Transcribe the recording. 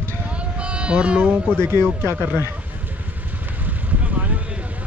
और लोगों को देखिए वो क्या कर रहे हैं।